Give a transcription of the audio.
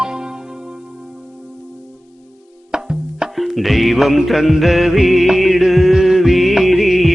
தெய்வம் தந்த வீடு வீதி.